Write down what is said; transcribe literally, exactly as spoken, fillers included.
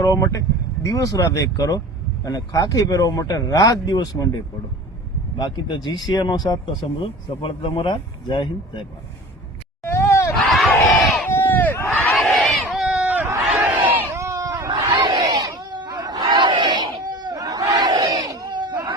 કરવા માટે દિવસ રાત એક કરો અને ખાખી પહેરવા માટે રાત દિવસ મંડી પડો. બાકી તો જીસીએ નો સાથ તો સમજો સફળતા તમારા. જય હિન્દ, જય ભારત.